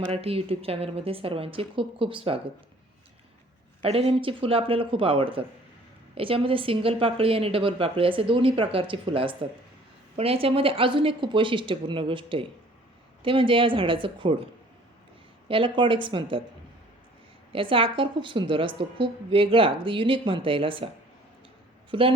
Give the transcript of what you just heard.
Marathi YouTube चॅनलमध्ये सर्वांचे खूप खूप स्वागत. अडेनियमची फुलं आपल्याला खूप आवडतात. याच्यामध्ये सिंगल पाकळी आणि डबल पाकळी असे दोन्ही प्रकारची फुलं असतात. पण याच्यामध्ये अजून एक खूप वैशिष्ट्यपूर्ण गोष्ट आहे, ते म्हणजे या झाडाचं खोड. याला कॉडेक्स म्हणतात. याचा आकार खूप सुंदर असतो, खूप वेगळा, अगदी युनिक म्हणता येईल असा. फुलांनी.